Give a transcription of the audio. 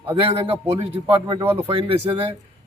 అదేవిధంగా police department వాళ్ళు ఫైన్లు వేసేదే.